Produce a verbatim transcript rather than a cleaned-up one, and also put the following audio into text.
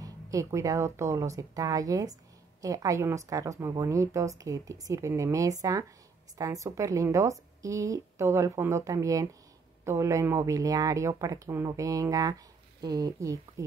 He cuidado todos los detalles. Eh, hay unos carros muy bonitos que sirven de mesa, están súper lindos, y todo al fondo también, todo lo inmobiliario para que uno venga eh, y, y